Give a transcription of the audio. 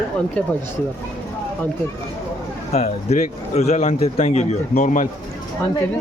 Antep acısı var. Antep. He, direkt özel Antep'ten geliyor. Antep. Normal. Antep'in.